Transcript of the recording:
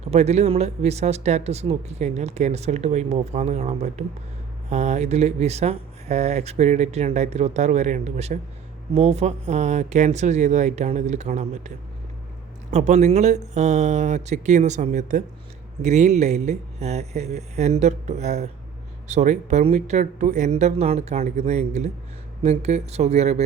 അപ്പോൾ ഇതിൽ നമ്മൾ വിസ സ്റ്റാറ്റസ് നോക്കിക്കഴിഞ്ഞാൽ ക്യാൻസൽഡ് ബൈ മോഫ എന്ന് കാണാൻ പറ്റും. ഇതിൽ visa expiry date 2026 വരെയുണ്ട്. പക്ഷേ മോഫ ക്യാൻസൽ ചെയ്തതായിട്ടാണ് ഇതിൽ കാണാൻ പറ്റുക. അപ്പോൾ നിങ്ങൾ ചെക്ക് ചെയ്യുന്ന സമയത്ത് ഗ്രീൻ ലൈനിൽ enter to, sorry, permitted to enter എന്നാണ് കാണിക്കുന്നതെങ്കിൽ നിങ്ങൾക്ക് സൗദി അറേബ്യ.